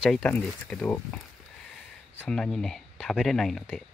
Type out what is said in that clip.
ちゃいたんですけど、そんなにね、食べれないので。